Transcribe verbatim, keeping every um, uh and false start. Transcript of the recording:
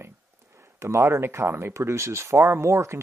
The modern economy produces far more